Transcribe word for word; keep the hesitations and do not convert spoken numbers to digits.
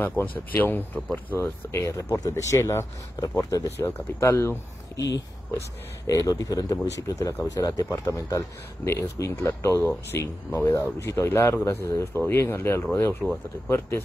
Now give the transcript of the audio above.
Concepción, reportes, eh, reportes de Xela, reportes de Ciudad Capital y pues eh, los diferentes municipios de la cabecera departamental de Escuintla, todo sin novedad. Luisito Aguilar, gracias a Dios todo bien. Aldea del Rodeo, estuvo bastante fuerte.